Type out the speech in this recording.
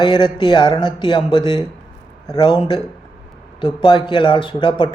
1650 round துப்பாக்கிகளால் சுடப்பட்டு.